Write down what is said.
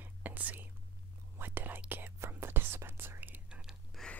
And see, what did I get from the dispensary?